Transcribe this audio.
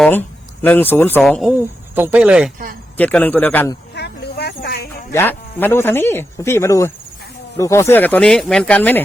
102โอ้ตรงเป๊ะเลย ค่ะ 7กับ1ตัวเดียวกัน ภาพหรือว่าใส่ให้ ยะมาดูทางนี้คุณพี่มาดู ดูคอเสื้อกับตัวนี้แมนกันไหมเนี่ย